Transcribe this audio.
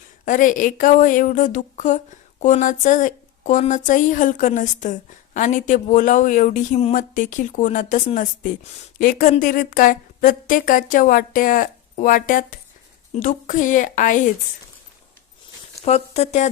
अरे, ऐकावं एवढं दुःख कोणाचंही हलकं नसतं आणि ते बोलावं एवढी हिंमत देखील कोणातच नसते. एकंदरीत काय, प्रत्येकाच्या वाट्यात दुःख हे आहेच. फक्त त्या.